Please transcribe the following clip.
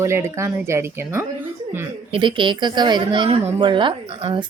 എടുക്കാമെന്ന് വിചാരിക്കുന്നു. ഇത് കേക്കൊക്കെ വരുന്നതിന് മുമ്പുള്ള.